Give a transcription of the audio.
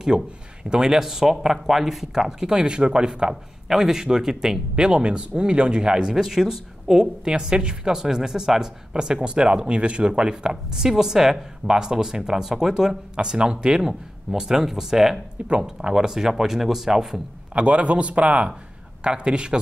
Bloqueou. Então ele é só para qualificado. O que é um investidor qualificado? É um investidor que tem pelo menos R$ 1 milhão investidos ou tem as certificações necessárias para ser considerado um investidor qualificado. Se você é, basta você entrar na sua corretora, assinar um termo mostrando que você é e pronto. Agora você já pode negociar o fundo. Agora vamos para características.